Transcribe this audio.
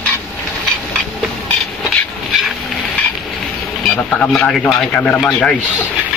Natatakam na kagad yung aking cameraman, guys.